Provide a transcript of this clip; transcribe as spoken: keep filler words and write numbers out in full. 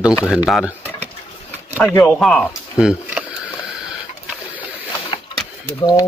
洞是很大的。还有哈。嗯。